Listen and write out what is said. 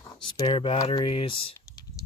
Spare batteries.